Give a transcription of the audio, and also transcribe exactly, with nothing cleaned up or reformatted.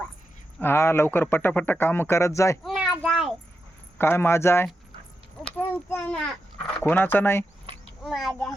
हा, लवकर पटापटा काम करत जाय. काय माझा आहे? कोणाचा नाही?